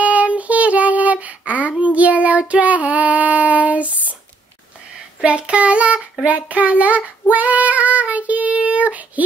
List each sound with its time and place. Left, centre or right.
0.0 s child singing: right
5.2 s child singing: right